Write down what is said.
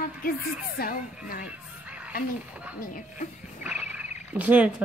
Because it's so nice. I mean, mean.